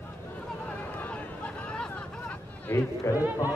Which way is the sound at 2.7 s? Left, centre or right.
Left.